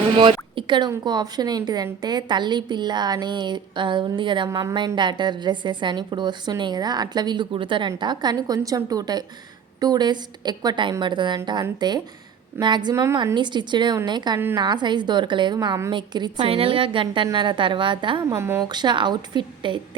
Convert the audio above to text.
ఇక్కడ ఇంకో ఆప్షన్ ఏంటిదంటే తల్లి పిల్ల అని ఉంది కదా, మమ్మ and daughter dresses అని ఇప్పుడు వస్తున్నాయి కదా, అట్లా వీళ్ళు కుడతారంట. కానీ కొంచెం 2 డేస్ ఎక్కువ టైం పడుతుందంట అంతే. మ్యాక్సిమం అన్నీ స్టిచ్డే ఉన్నాయి, కానీ నా సైజ్ దొరకలేదు, మా అమ్మ ఎక్కిరి. ఫైనల్గా గంటన్నర తర్వాత మా మోక్ష అవుట్ఫిట్ అయితే.